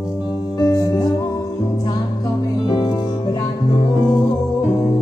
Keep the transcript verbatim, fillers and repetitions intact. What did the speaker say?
A long time coming, but I know.